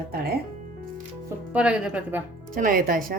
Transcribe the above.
ತಾಳೆ. ಸೂಪರಾಗಿದೆ ಪ್ರತಿಭಾ. ಚೆನ್ನಾಗೈತಾ ಆಶಾ?